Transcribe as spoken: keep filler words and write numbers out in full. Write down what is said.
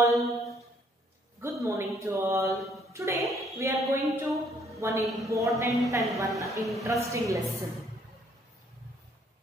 Good morning to all. Today we are going to one important and one interesting lesson.